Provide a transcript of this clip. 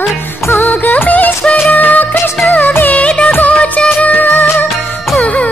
ಆಗಮೇಶ್ವರ ಕೃಷ್ಣ ವೇದ ಗೋಚರ.